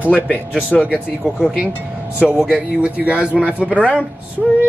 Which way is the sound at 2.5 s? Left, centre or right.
Centre.